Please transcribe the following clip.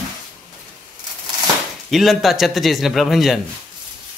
ఇల్లంతా చెత్త చేసిన ప్రభంజన్.